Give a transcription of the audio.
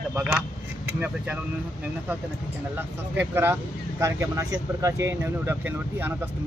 तर बघा, तुम्ही आपल्या चॅनल नवीन असाल तर नक्की चॅनलला सबस्क्राईब करा, कारण की आपण अशाच प्रकारचे नवीन व्हिडिओ चॅनलवरती आणत असतो.